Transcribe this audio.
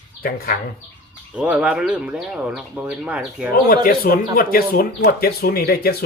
จังขัง โอ้ยว่ามันลืมแล้วเนาะบ่เห็นมาจักเที่ย โอ้งวด70งวด70งวด70นี่ได้